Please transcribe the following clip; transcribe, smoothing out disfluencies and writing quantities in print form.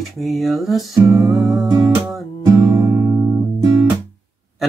Me a lesson. And